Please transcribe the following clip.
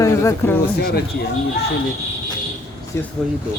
Закрылась. Закрылась Арати, они решили все свои дома.